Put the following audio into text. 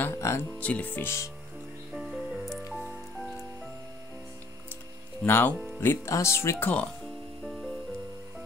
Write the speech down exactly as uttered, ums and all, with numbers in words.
And jellyfish. Now, let us recall.